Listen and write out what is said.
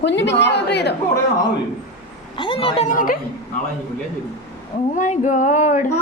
കുഞ്ഞ് പിന്നെ ഓർഡർ ചെയ്തോ? അതെന്നാ അങ്ങനെയൊക്കെ? നാളെ വെള്ളിയാഴ്ച വരും. ഓ my God.